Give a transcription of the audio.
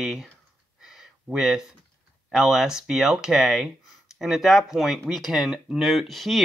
With lsblk, and at that point we can note here.